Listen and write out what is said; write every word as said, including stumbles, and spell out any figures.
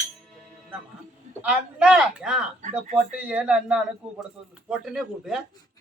என்னம்மா? அண்ணா. ஏன்? இந்த பொட்டை ஏன் அண்ணான்னு கூப்பிட சொல்லு. பொட்டுனே கூப்பிடு.